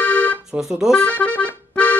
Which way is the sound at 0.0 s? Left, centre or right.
Left.